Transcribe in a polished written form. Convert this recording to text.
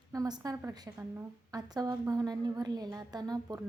नमस्कार प्रेक्षकांनो, आजचा भाग भावनांनी भरलेला, तणावपूर्ण.